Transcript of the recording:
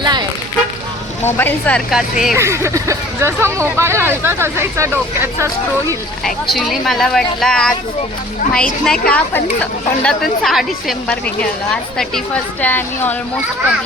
Mobile सारखा ते. जसा मोबाईल हलतो तसा हिचा डोक्याचा स्क्रू हिल. ॲक्च्युली मला वाटलं आज, माहीत नाही का, पण तोंडातून 6 डिसेंबर निघालं. आज 31st आहे आणि ऑलमोस्ट.